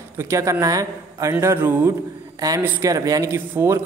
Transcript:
तो क्या करना है, under root M square यानी कि 4।